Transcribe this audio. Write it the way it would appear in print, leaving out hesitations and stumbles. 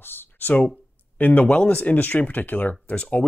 So in the wellness industry in particular, there's always